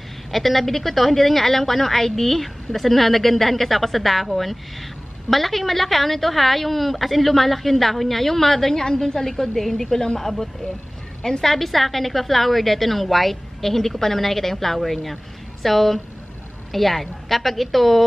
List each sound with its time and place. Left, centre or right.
0.3 s a woman's voice: centre
9.8 s a woman's voice: centre
11.4 s a woman's voice: centre